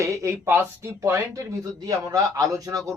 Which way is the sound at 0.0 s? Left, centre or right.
Right.